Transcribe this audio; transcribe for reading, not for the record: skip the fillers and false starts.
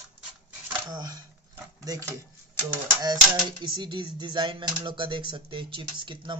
देखिए तो ऐसा ही इसी डिज़ाइन में हम लोग का देख सकते हैं चिप्स कितना।